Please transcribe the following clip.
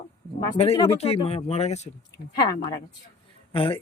বাঁচতো কিনা বলতে মানে উনি কি হতো। মারা গেছেন? হ্যাঁ, মারা গেছে।